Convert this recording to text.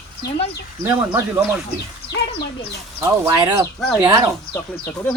મહેમાન છે? મહેમાન માજી લો માણસ. હેડ મોય બે યાર. હવ વાયર ના, પ્યારો. તકલીફ છે થોડી.